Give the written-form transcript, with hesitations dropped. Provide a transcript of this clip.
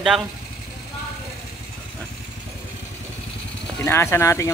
Dang. Tinaasan natin yung